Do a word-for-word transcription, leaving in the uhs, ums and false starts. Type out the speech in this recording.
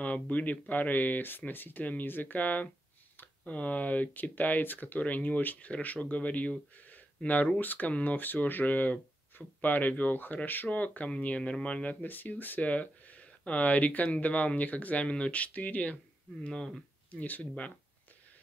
Были пары с носителем языка, китаец, который не очень хорошо говорил на русском, но все же пары вел хорошо, ко мне нормально относился, рекомендовал мне к экзамену четыре, но не судьба.